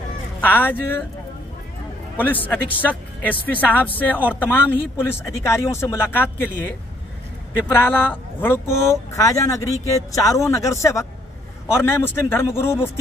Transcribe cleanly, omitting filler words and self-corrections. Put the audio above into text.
आज पुलिस अधीक्षक एसपी साहब से और तमाम ही पुलिस अधिकारियों से मुलाकात के लिए पिपराला, हुड़को, ख्वाजा नगरी के चारों नगर सेवक और मैं मुस्लिम धर्मगुरु मुफ्ती।